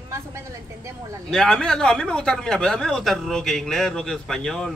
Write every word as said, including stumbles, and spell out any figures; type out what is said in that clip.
Más o menos le entendemos la letra. A mí, no, a mí me gusta, mira, a mí me gusta el rock en inglés, rock en español.